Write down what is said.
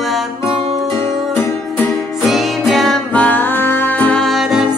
Amor. Si me amaras.